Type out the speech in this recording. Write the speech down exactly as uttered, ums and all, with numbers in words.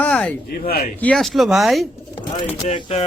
ভাই। জি ভাই। কি আসলো ভাই? ভাই, এটা একটা।